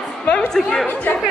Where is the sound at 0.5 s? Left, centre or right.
Centre.